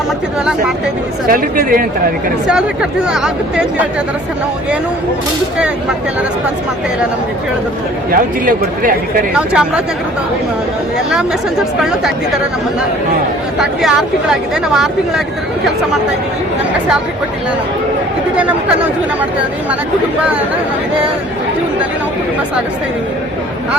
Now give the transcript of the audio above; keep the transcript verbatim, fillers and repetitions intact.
ಮಾಡ್ತಿದ್ವಲ್ಲ, ಹಂಗ್ ಮಾಡ್ತಾ ಇದೀವಿ sir. Salary ಕೇಳಿದ್ರೆ ಏನಂತಾರೆ ಅಧಿಕಾರಿ? ಸ್ಯಾಲ್ರಿ ಕಟ್ತಿದ್ ಆಗುತ್ತೆ ಅಂತ ಹೇಳ್ತಾ ಇದಾರೆ ಸರ್. ನಾವು ಏನು ಮುಂದಕ್ಕೆ ಇದ್ ಮಾಡ್ತಾ ಇಲ್ಲ, ರೆಸ್ಪಾನ್ಸ್ ಮಾಡ್ತಾ ಇಲ್ಲ ನಮ್ಗೆ ಕೇಳಿದ್ರು. ಯಾವ ಜಿಲ್ಲೆಗೆ ಬರ್ತದೆ ಅಧಿಕಾರಿ? ನಾವು ಚಾಮರಾಜನಗರದವ್ರು. ಎಲ್ಲ ಮೆಸೆಂಜರ್ಸ್ಗಳನ್ನೂ ತೆಗ್ದಿದ್ದಾರೆ ನಮ್ಮನ್ನ. ತೆಗ್ದು ಆರು ತಿಂಗಳಾಗಿದೆ. ನಾವು ಆರು ತಿಂಗಳಾಗಿದ್ರು ಕೆಲಸ ಮಾಡ್ತಾ ಇದೀವಿ. ನಮ್ಗೆ ಸ್ಯಾಲ್ರಿ ಕೊಟ್ಟಿಲ್ಲ. ನಾವು ಇದೇ ನಮ್ಗೆ ನಾವು ಜೀವನ ಮಾಡ್ತಾ ಇದೀವಿ. ಮನೆ ಕುಟುಂಬ ನಾವು ಇದೇ ಜೀವನದಲ್ಲಿ ನಾವು ಕುಟುಂಬ ಸಾಗಿಸ್ತಾ ಇದೀವಿ.